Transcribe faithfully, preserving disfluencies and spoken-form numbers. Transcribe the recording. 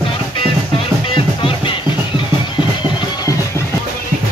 सौ रुपये, सौ रुपये, सौ रुपये।